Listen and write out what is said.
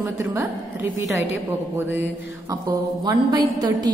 திரும்ப திரும்ப ரிப்பீட் ஆகிட்டே போக போகுது. அப்போது 1/30.